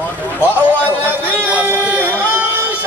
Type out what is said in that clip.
وهو الذي.